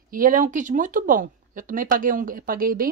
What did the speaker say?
E ele é um kit muito bom. Eu também paguei bem